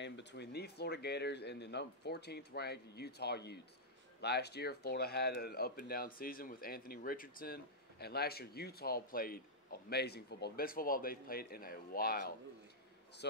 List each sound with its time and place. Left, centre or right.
0.0 s speech: left